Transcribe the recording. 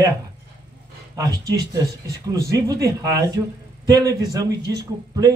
Artistas exclusivos de rádio, televisão e disco.